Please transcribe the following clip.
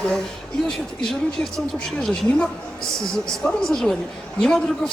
I że ludzie chcą tu przyjeżdżać. Nie ma, składam zażalenie, nie ma.